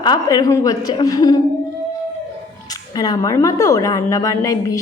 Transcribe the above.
Up এরকম করছে। আর আমার মা তো রান্না বান্নায়।